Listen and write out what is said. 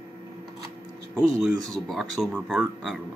Supposedly this is a Boxelmer part. I don't know.